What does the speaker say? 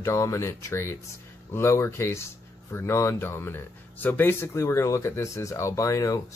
Dominant traits, lowercase for non-dominant. So basically we're going to look at this as albino.